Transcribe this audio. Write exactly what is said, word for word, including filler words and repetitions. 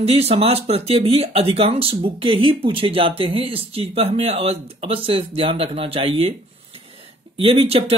समास प्रत्यय भी अधिकांश बुक के ही पूछे जाते हैं, इस चीज पर हमें अवश्य ध्यान रखना चाहिए। ये भी चैप्टर।